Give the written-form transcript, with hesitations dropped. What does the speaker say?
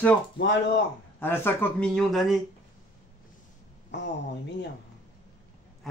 Bon alors? Elle a 50 millions d'années. Oh, il m'énerve.